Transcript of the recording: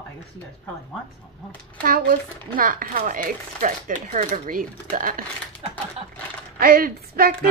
I guess you guys probably want some, huh? That was not how I expected her to read that. I expected.